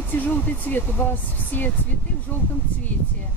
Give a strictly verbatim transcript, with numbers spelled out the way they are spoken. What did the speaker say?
Желтый цвет, у вас все цветы в желтом цвете.